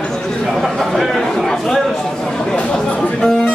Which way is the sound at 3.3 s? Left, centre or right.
Centre.